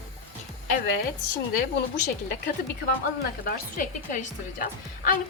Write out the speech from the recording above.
Evet, şimdi bunu bu şekilde katı bir kıvam alana kadar sürekli karıştıracağız. Aynı.